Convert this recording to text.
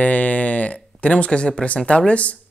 Tenemos que ser presentables.